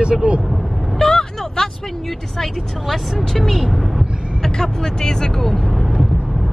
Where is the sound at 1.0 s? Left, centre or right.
Centre.